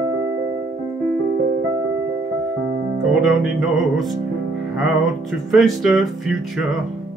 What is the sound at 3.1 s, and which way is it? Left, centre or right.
Music, centre.